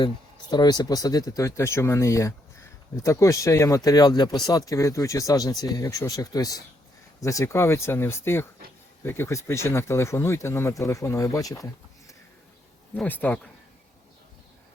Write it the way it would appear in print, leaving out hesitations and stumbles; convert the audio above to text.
Стараюся посадити те, що в мене є. Також ще є матеріал для посадки вегетуючі саджанці, якщо ще хтось зацікавиться, не встиг, по якихось причинах телефонуйте, номер телефону ви бачите. Ну, ось так.